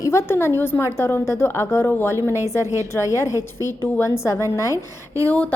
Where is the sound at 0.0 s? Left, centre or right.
Left.